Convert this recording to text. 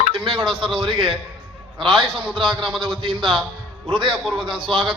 Thimmegowda sir ಅವರಿಗೆ ರಾಯಸಮುದ್ರ ಗ್ರಾಮದ ವತಿಯಿಂದ ಹೃದಯಪೂರ್ವಕ ಸ್ವಾಗತ.